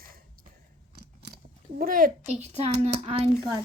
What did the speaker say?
Buraya İki tane aynı parça.